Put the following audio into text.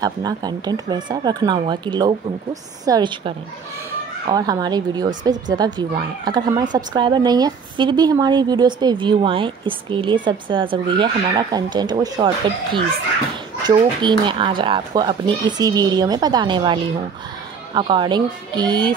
अपना कंटेंट वैसा रखना होगा कि लोग उनको सर्च करें और हमारे वीडियोस पे सबसे ज़्यादा व्यू आएँ। अगर हमारे सब्सक्राइबर नहीं है फिर भी हमारी वीडियोस पे व्यू आएँ, इसके लिए सबसे ज़्यादा ज़रूरी है हमारा कंटेंट वो शॉर्टकट कीज़, जो कि मैं आज आपको अपनी इसी वीडियो में बताने वाली हूँ। अकॉर्डिंग की।